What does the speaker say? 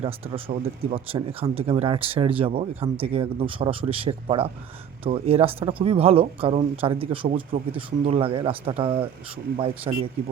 রাস্তাটা সব দেখতে পাচ্ছেন। এখান থেকে আমি রাইট সাইড যাব, এখান থেকে একদম সরাসরি শেখপাড়া। তো এই রাস্তাটা খুবই ভালো, কারণ চারিদিকে সবুজ প্রকৃতি সুন্দর লাগে রাস্তাটা, বাইক চালিয়ে কি।